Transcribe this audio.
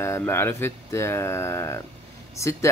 معرفة 6.